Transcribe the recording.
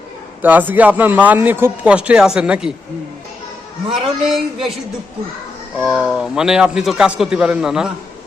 তা আজকে আপনার মা নিয়ে খুব কষ্টে আছেন নাকি? মরণেই বেশি দুঃখ। ও, মানে আপনি তো কাজ করতে পারেন না, না?